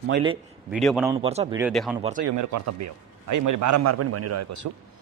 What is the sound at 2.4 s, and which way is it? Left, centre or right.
A man's voice, right.